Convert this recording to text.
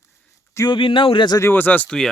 त्यो बी नवऱ्याचा दिवस असतो या.